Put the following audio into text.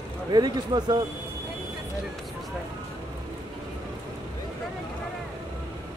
Merry Christmas sir. Merry Christmas.